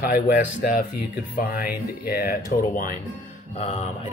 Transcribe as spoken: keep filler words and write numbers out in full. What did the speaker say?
High West stuff you could find at Total Wine. Um, I